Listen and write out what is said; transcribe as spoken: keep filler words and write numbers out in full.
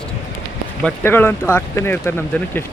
ಬಟ್ಟೆಗಳಂತೂ ಹಾಕ್ತಾನೆ ಇರ್ತಾರೆ ನಮ್ಮ ಜನಕ್ಕೆ.